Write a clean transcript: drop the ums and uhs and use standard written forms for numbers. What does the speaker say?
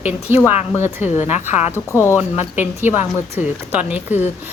เป็นที่วางมือถือนะคะ ทุกคนมันเป็นที่วางมือถือตอนนี้คือ